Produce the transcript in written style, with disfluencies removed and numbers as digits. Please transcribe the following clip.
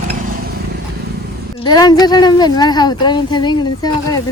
દેરાન જેઠાણી બેન મારે હાવ ત્રણેય થઈ રીંગણી સેવા કરે.